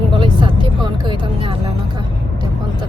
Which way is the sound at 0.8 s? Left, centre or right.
Centre.